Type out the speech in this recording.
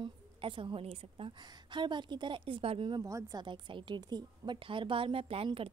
ऐसा हो नहीं सकता। हर बार की तरह इस बार भी मैं बहुत ज़्यादा एक्साइटेड थी, बट हर बार मैं प्लान करती।